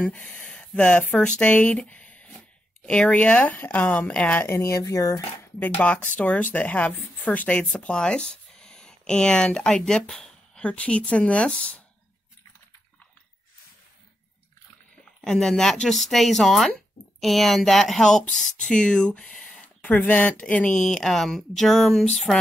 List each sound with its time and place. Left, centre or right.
0.0 s speech: centre
4.5 s speech: left
5.6 s speech: centre
15.2 s speech: centre
20.8 s speech: centre